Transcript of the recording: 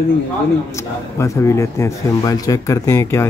बस अभी लेते हैं इससे मोबाइल चेक करते हैं क्या।